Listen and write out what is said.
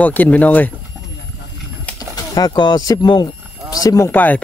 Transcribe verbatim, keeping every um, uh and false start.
ພໍກິນພີ່ນ້ອງເອີຍ ຖ້າກໍສິບໂມງ ສິບໂມງປາຍ.